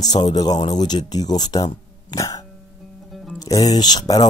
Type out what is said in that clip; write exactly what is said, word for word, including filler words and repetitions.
صادقانه و جدی گفتم نه. عشق برای.